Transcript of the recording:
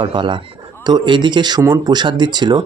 পালা। তো এইদিকে সুমন প্রসাদ দিচ্ছিল।